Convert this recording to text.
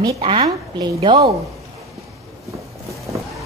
Gamit ang Play-Doh.